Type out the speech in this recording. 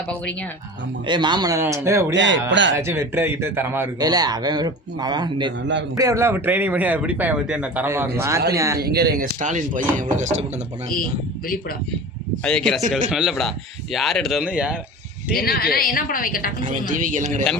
பார்க்க போறீங்க? ஆமா. ஏய் மாமா. ஏய், போடா. ஏதாச்சும் வெட்டுற கிட்ட தரமா இருக்கும். இல்ல, அவன் அவன் நல்லா இருக்கும். அப்படியே அப்படிலாம் ட்ரைனிங் பண்ணி எப்படி பையன் பத்தி என்ன தரமா இருக்கும். மாத்துங்க. எங்க ஸ்டாலின் பையன் எவ்வளவு கஷ்டப்பட்டு அந்த படம் ஏய், வெளிப்படா. ஐயா ரசிகர்கள் நல்லப்படா. யார் எடுத்து வந்து யார்? என்ன அண்ணா, என்ன படம் வைக்க டக்குன்னு சொல்லுங்க. அவன் டிவிக்கு எல்லாம் கிடையாது.